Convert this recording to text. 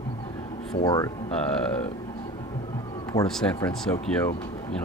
For Port of San Fransokyo, you know,